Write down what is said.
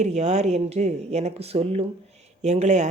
யார் என்று எனக்கு சொல்லும், எங்களை.